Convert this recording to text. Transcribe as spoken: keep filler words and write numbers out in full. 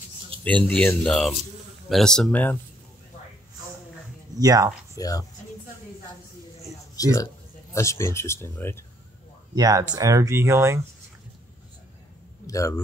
Indian um, medicine man? Yeah. Yeah. So that, that should be interesting, right? Yeah, it's energy healing. Yeah.